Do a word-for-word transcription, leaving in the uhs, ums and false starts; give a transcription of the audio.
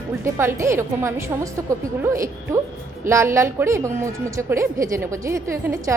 উল্টে পাল্টে এরকম আমি সমস্ত কপিগুলো একটু লাল লাল করে এবং মুচমুচে করে ভেজে নেব। যেহেতু এখানে চাল।